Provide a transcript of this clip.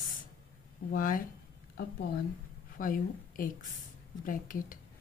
Y upon 5x bracket.